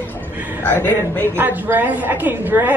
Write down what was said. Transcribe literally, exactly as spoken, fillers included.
I didn't make it. I drag. I can't drag.